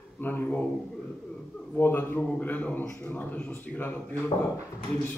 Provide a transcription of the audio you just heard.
Na nivou voda drugog reda, ono što je u nadležnosti grada Pirota, gde bi se